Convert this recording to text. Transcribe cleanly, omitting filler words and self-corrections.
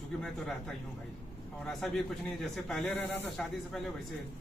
क्योंकि मैं तो रहता ही हूँ भाई, और ऐसा भी कुछ नहीं है, जैसे पहले रह रहा था शादी से पहले वैसे।